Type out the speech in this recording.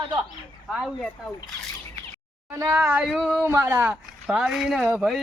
આવું લેતા આવું. આયુ મારા ભાવિન ભાઈ.